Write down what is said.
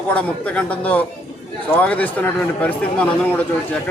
కూడా ముక్తకంఠంతో స్వాగతిస్తున్నటువంటి పరిస్థితి మనందరం కూడా చూడొచ్చు.